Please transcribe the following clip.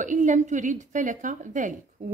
وإن لم ترد فلك ذلك.